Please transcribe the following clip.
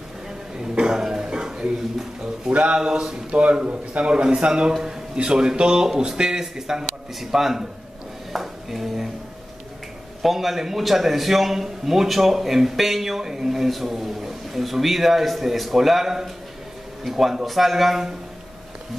Los jurados y todos los que están organizando, y sobre todo ustedes que están participando. Pónganle mucha atención, mucho empeño en su vida escolar, y cuando salgan,